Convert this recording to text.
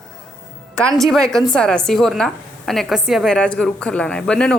કાનજીભાઈ કંસારા સિહોરના અને કસિયાભાઈ રાજગર ઉખરલાના, એ બંનેનો.